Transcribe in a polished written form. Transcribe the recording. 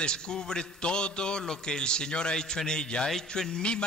Descubre todo lo que el Señor ha hecho en ella, ha hecho en mí.